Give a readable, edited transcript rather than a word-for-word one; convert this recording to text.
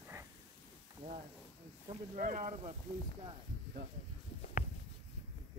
Yeah, it's coming right out of a blue sky. Yeah.